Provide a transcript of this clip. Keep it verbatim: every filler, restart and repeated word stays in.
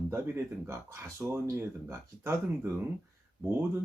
건답이라든가 과수원이라든가 기타 등등 모든.